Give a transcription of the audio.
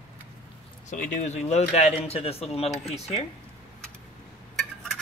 So what we do is we load that into this little metal piece here.